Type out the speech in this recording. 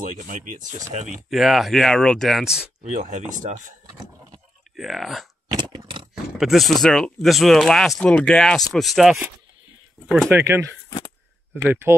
Like it might be. It's just heavy. Yeah, real dense. Real heavy stuff. Yeah. But this was their last little gasp of stuff, we're thinking, that they pulled.